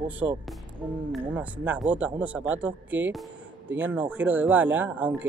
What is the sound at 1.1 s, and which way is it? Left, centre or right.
Speech, centre.